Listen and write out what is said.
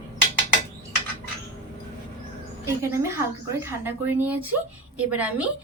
এখানে আমি হালকা করে ঠান্ডা করে নিয়েছি। এবার আমি